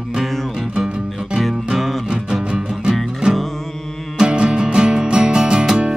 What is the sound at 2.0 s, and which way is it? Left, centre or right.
Music, centre.